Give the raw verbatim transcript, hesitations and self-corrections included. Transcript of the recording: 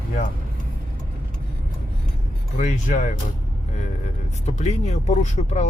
Я проїжджаю е, стоп-лінію, порушую правила.